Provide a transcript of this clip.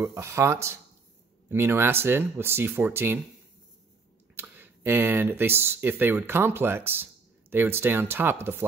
A hot amino acid in with C14, and if they would complex, they would stay on top of the